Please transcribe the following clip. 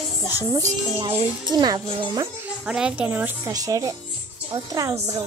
Hicimos la última broma. Ahora tenemos que hacer otra broma.